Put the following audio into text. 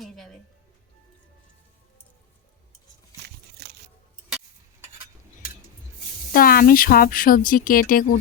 হয়ে যাবে। তো আমি সব সবজি কেটে।